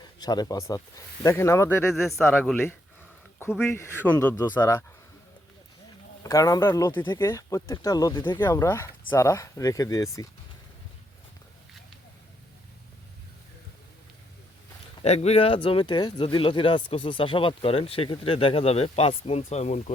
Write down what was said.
5.5 হাত। দেখেন আমাদের এই যে চারাগুলি খুবই সৌন্দর্য চারা, কারণ আমরা লতি থেকে, প্রত্যেকটা লতি থেকে আমরা চারা রেখে দিয়েছি। এক বিঘা জমিতে যদি লতিরাজ কচু চাষাবাদ করেন সেক্ষেত্রে দেখা যাবে 5 মণ 6 মণ।